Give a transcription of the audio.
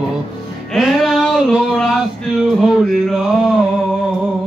And now, Lord, I still hold it on.